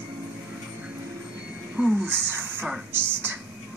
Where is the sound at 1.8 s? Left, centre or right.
Right.